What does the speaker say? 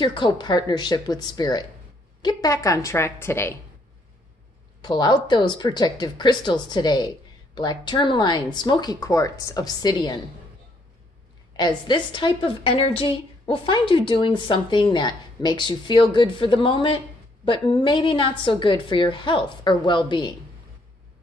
Your co-partnership with Spirit. Get back on track today. Pull out those protective crystals today. Black tourmaline, smoky quartz, obsidian. As this type of energy will find you doing something that makes you feel good for the moment, but maybe not so good for your health or well-being.